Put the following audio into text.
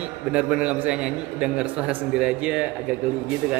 Benar-benar nggak bisa nyanyi, denger suara sendiri aja agak geli gitu kan.